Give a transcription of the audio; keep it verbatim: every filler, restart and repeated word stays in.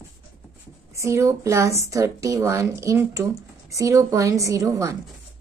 zero plus thirty one into zero point zero one.